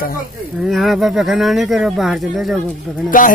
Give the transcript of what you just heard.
यहाँ पर पैखाना नहीं करो, बाहर चले जाओ पैखाना।